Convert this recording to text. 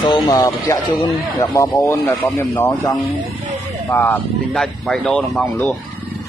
សូមបញ្ជាក់ជូនបងប្អូនដែលគាត់មានបំណងចង់បាទទិញដាច់បៃដូនិងបងមលួស។